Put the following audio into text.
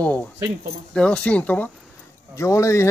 Síntomas. Yo le dije.